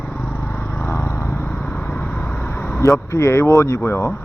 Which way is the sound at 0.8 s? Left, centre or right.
Left.